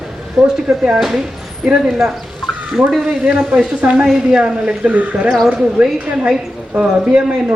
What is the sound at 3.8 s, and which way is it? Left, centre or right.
Speech, right.